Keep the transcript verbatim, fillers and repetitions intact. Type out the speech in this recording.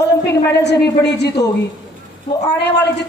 Olympic medal से भी बड़ी जीत होगी। वो आने वाले।